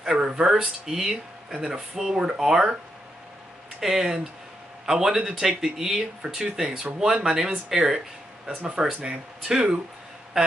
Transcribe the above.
A reversed E and then a forward R. And I wanted to take the E for two things. For one, my name is Eric. That's my first name. Two,